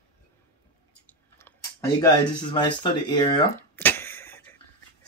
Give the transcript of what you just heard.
Hey guys, this is my study area.